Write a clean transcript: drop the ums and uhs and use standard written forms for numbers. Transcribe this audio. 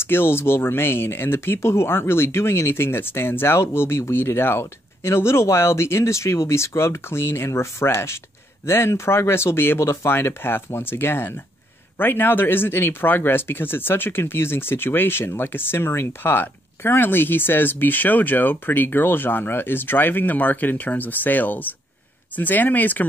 Skills will remain, and the people who aren't really doing anything that stands out will be weeded out. In a little while, the industry will be scrubbed clean and refreshed. Then, progress will be able to find a path once again. Right now, there isn't any progress because it's such a confusing situation, like a simmering pot. Currently, he says, Bishoujo, pretty girl genre, is driving the market in terms of sales. Since anime is